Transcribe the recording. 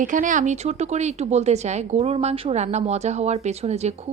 এখানে আমি ছোট্ট করে একটু বলতে চাই, গরুর মাংস রান্না মজা হওয়ার পেছনে যে খুব